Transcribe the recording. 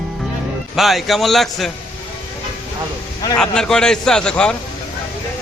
ভাই কেমন লাগছে? আপনার কয়টা ইচ্ছা আছে খড়?